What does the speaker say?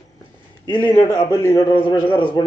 ഈ ലീനിയർ, അപ്പോൾ linear transformation correspond.